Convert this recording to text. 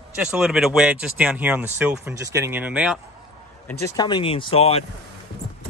Just a little bit of wear just down here on the sill from just getting in and out. And just coming inside,